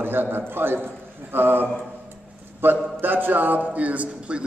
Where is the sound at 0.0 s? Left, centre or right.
Right.